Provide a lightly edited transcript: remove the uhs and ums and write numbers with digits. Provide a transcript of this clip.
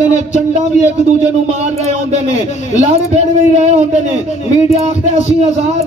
نے، چنڈاں وی اک دوجے نوں مار رہے ہوندے نے، لڑ بھڑ وی رہے ہوندے نے۔ میڈیا آکھدا اسی آزاد۔